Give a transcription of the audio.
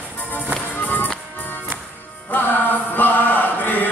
Раз, два, три.